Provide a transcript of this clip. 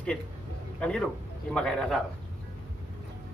Kan gitu, 5 gaya dasar.